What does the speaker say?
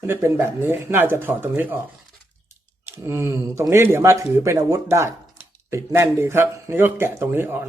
ไม่ได้เป็นแบบนี้ น่าจะถอดตรงนี้ออก ตรงนี้เดี๋ยวมาถือเป็นอาวุธได้ ติดแน่นดีครับ นี่ก็แกะตรงนี้ออก